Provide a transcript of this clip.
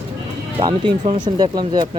তো আমি তো ইনফরমেশন দেখলাম যে আপনার।